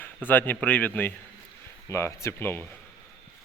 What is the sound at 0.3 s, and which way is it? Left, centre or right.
Speech, left.